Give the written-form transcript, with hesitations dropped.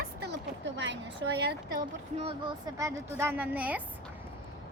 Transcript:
Телепортування, що я телепортнула велосипеди туди на низ.